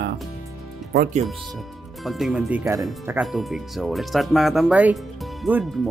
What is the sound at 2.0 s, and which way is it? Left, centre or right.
Speech, centre.